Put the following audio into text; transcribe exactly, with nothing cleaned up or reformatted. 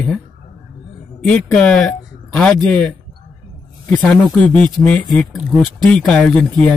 हैं। एक आज किसानों के बीच में एक गोष्ठी का आयोजन किया।